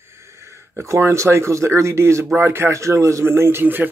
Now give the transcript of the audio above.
The Corn Cycles, the early days of broadcast journalism in 1950.